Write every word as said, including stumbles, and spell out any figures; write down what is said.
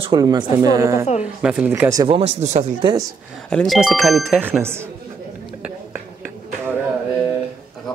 Ασχολούμαστε με, καθόλου, με αθλητικά. Σεβόμαστε τους αθλητές, αλλά εμείς είμαστε καλλιτέχνες. Ωραία. Ε,